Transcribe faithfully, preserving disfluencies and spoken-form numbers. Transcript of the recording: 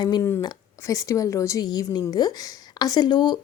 I mean festival రోజు evening. అసలు.